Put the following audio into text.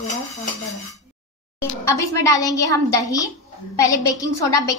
अब इसमें डालेंगे हम दही। पहले बेकिंग सोडा।